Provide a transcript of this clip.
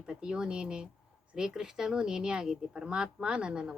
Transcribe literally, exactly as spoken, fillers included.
ಪತಿಯೂ ನೀನೇ, ಶ್ರೀಕೃಷ್ಣನೂ ನೀನೇ ಆಗಿದ್ದಿ. ಪರಮಾತ್ಮ ನನ್ನನ್ನು.